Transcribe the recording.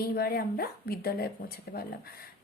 এইবারে আমরা বিদ্যালয়ে পৌঁছাতে পারলাম।